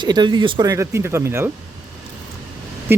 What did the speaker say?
এটা যদি ইউজ করেন, এটা তিনটা টার্মিনাল।